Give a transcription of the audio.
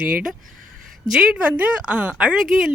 Jade வந்து அழகிய.